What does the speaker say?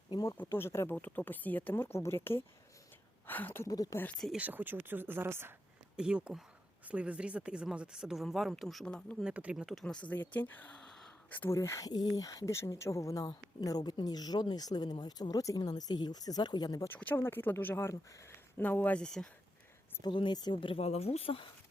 І моркву теж треба отут посіяти. Моркву, буряки. Тут будуть перці. І ще хочу оцю зараз гілку сливи зрізати і замазати садовим варом, тому що вона, ну, не потрібна. Тут вона создає тінь, створює. І більше нічого вона не робить. Ні, жодної сливи немає в цьому році, іменно на цій гілці. Зверху я не бачу. Хоча вона квітла дуже гарно на оазісі. З полуниці обривала вуса.